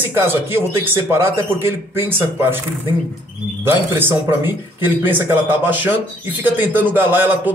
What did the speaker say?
Nesse caso aqui eu vou ter que separar, até porque ele pensa, acho que ele dá a impressão para mim que ele pensa que ela tá baixando e fica tentando galar ela toda.